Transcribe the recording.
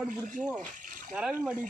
பிடிச்சும் வரவே மாட்டேங்குது.